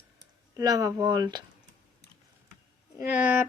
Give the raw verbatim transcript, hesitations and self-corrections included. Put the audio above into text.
Lava Vault. Nie.